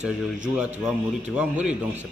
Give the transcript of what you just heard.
Je joue là, tu vas mourir, tu vas mourir. Donc c'est